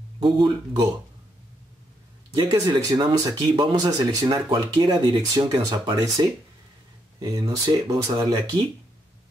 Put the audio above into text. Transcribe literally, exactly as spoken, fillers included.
Google Go. Ya que seleccionamos aquí, vamos a seleccionar cualquiera dirección que nos aparece. Eh, no sé, vamos a darle aquí.